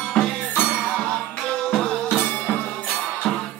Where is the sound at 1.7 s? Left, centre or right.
Centre.